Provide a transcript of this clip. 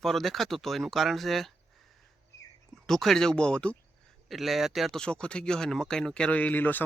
વાળો દેખાતો હતો, એનું કારણ છે ધુખેડ જેવું બહુ હતું, એટલે અત્યારે તો ચોખ્ખો થઈ ગયો હોય ને મકાઈનો કેરો એ લીલો.